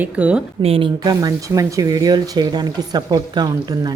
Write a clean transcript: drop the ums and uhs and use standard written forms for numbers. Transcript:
Like నేను ఇంకా మంచి మంచి వీడియోలు చేయడానికి సపోర్ట్గా ఉంటుందండి.